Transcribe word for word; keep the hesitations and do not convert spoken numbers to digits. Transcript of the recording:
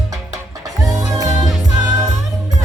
เชิญสาม